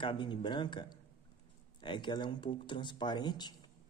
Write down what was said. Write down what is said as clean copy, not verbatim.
Cabine branca é que ela é um pouco transparente.